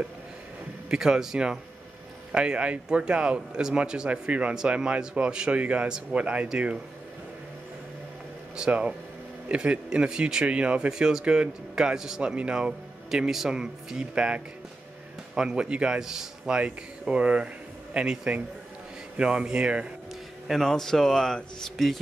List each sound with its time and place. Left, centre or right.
0.8 s speech: centre
8.5 s speech: centre
20.4 s speech: centre